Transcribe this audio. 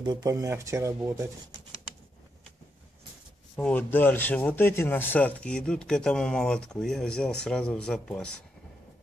Чтобы помягче работать. Вот дальше вот эти насадки идут к этому молотку. Я взял сразу в запас.